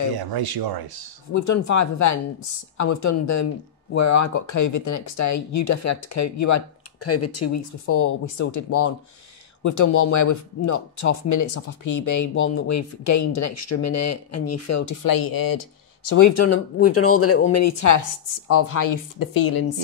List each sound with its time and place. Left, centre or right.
0.2 s speech: right
1.3 s speech: left